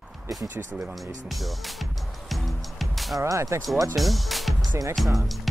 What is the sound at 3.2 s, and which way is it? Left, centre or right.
Speech, right.